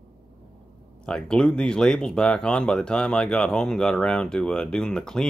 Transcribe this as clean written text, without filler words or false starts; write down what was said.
I glued these labels back on by the time I got home and got around to doing the cleaning.